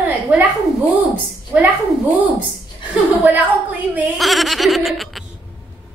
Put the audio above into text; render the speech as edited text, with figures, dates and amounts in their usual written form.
Wala akong boobs. Wala akong boobs. Wala akong cleavage.